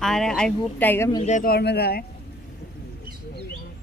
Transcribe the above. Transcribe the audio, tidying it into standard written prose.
आ रहा है। I hope tiger मिल जाए तो और मज़ा आए।